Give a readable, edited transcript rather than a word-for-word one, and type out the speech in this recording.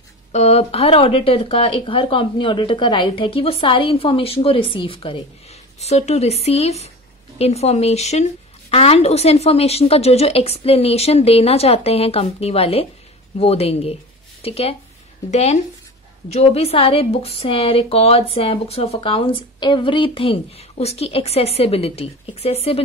हर auditor का एक, हर company auditor का राइट है कि वो सारी इंफॉर्मेशन को रिसीव करे। So to receive information and उस इंफॉर्मेशन का जो जो एक्सप्लेनेशन देना चाहते हैं कंपनी वाले वो देंगे, ठीक है। Then जो भी सारे बुक्स हैं, रिकॉर्ड्स हैं, books of accounts, everything, उसकी एक्सेसिबिलिटी।